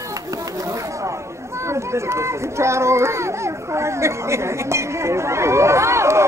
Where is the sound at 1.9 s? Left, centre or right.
Right.